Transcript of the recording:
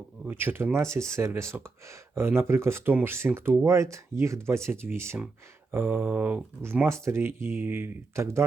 14 сервісок. Наприклад, в тому ж Think2 White їх 28. В Мастері і так далі.